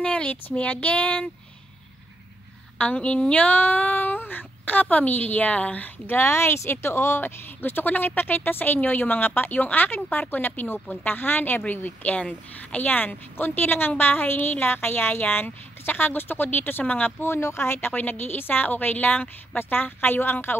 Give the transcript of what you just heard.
It's me again, ang inyong kapamilya. Guys, ito oh, gusto ko lang ipakita sa inyo yung aking parko na pinupuntahan every weekend. Ayan, konti lang ang bahay nila, kaya yan. Saka gusto ko dito sa mga puno, kahit ako'y nag-iisa, okay lang. Basta kayo ang